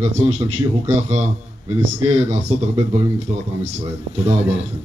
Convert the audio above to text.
רצון שתמשיכו ככה ונזכה לעשות הרבה דברים לטובת עם ישראל. תודה רבה לכם.